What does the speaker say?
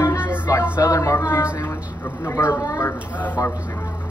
It's like Southern barbecue sandwich, or no, bourbon barbecue sandwich.